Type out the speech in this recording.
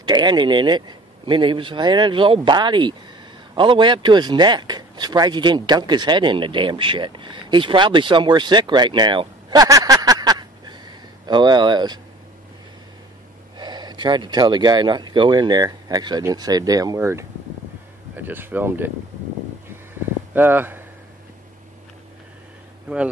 Standing in it. I mean, he was had his whole body all the way up to his neck. Surprised he didn't dunk his head in the damn shit. He's probably somewhere sick right now. Oh, well, that was... I tried to tell the guy not to go in there. Actually, I didn't say a damn word. I just filmed it. Well,